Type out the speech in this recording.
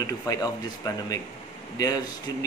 To fight off this pandemic. There should be.